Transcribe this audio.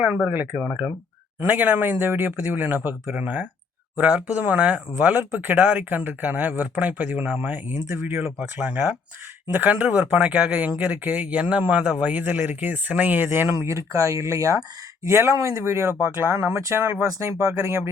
நண்பர்களுக்கு வணக்கம். இன்றைக்கி நம்ம இந்த வீடியோ பதிவில் என்ன பார்க்க போகிறோன்னா, ஒரு அற்புதமான வளர்ப்பு கிடாரி கன்றுக்கான விற்பனை பதிவு நாம் இந்த வீடியோவில் பார்க்கலாங்க. இந்த கன்று விற்பனைக்காக எங்கே இருக்குது, என்ன மாத வயதில் இருக்குது, சினை ஏதேனும் இருக்கா இல்லையா, இது எல்லாமே இந்த வீடியோவில் பார்க்கலாம். நம்ம channel first time பார்க்குறீங்க.